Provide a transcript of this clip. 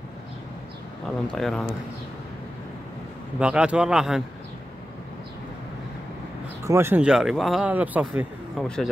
هذا مطير هذا. الباقيات وين راحن؟ كماشن جاري هذا بصفي أبو الشجر.